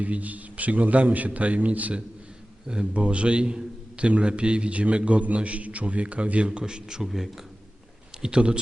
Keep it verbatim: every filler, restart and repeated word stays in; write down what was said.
Przyglądamy się tajemnicy Bożej, tym lepiej widzimy godność człowieka, wielkość człowieka. I to do